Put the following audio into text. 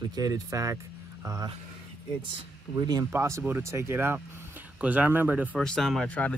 Complicated fact. It's really impossible to take it out, because I remember the first time I tried to